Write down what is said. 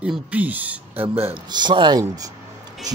In peace. Amen. Signed.